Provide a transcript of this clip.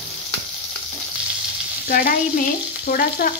कढ़ाई में थोड़ा सा